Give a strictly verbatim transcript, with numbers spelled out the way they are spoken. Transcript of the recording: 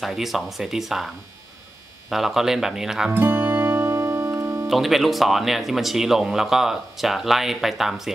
สายที่สองเฟสที่สาม แล้วเราก็เล่นแบบนี้นะครับ ตรงที่เป็นลูกศรเนี่ยที่มันชี้ลงแล้วก็จะไล่ไปตามเสียง